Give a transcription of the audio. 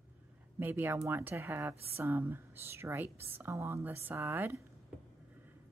Maybe I want to have some stripes along the side.